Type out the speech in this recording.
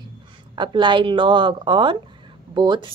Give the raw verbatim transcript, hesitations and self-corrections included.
Apply log on both.